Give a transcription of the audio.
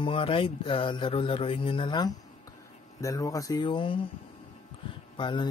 Mga ride, laro-laruin nyo na lang. Dalawa kasi yung palo.